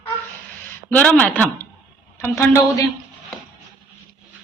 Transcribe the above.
गरम आहे, थांब थांब, थंड होऊ दे.